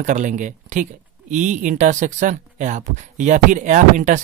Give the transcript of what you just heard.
कर लेंगे, ठीक, E intersection F या फिर एफ।